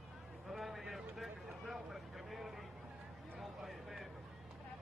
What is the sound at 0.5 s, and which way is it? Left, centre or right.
Vehicle, centre.